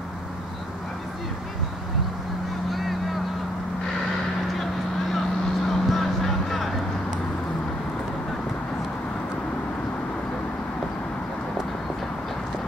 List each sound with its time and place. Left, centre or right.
5.7 s music: centre